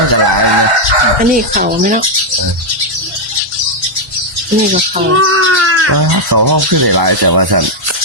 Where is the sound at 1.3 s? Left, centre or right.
Centre.